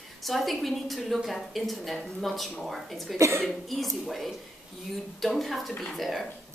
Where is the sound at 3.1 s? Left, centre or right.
Right.